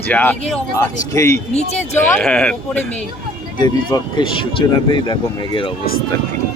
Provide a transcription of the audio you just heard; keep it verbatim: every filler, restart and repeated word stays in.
যা মেঘের অবস্থা আজকেই নিচে জল, হ্যাঁ। ওপরে মেঘ। দেবীপক্ষের সূচনাতেই দেখো মেঘের অবস্থা কি।